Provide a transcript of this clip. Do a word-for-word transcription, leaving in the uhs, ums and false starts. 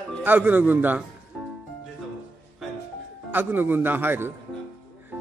悪の軍団。悪の軍団入る。